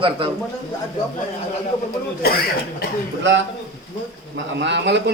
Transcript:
करता कुठला? आम्हाला पण.